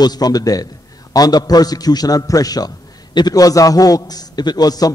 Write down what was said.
From the dead, under persecution and pressure. If it was a hoax, if it was something